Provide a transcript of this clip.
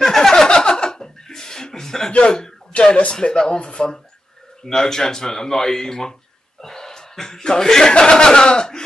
Yo, Jay, let's split that one for fun. No, gentlemen, I'm not eating one. Can't.